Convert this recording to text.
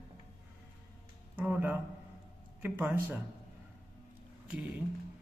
Hola, ¿qué pasa? ¿Qué?